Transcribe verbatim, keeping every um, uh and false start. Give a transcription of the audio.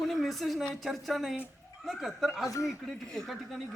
कोणी मेसेज नाही, चर्चा नाही, नाही का? तर आज मी इकडे एका ठिकाणी.